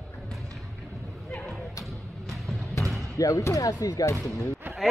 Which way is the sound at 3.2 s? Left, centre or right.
Left.